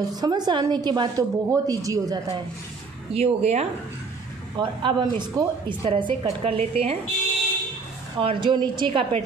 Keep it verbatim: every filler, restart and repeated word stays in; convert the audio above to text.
समझ आने के बाद तो बहुत ईजी हो जाता है। ये हो गया और अब हम इसको इस तरह से कट कर लेते हैं और जो नीचे का।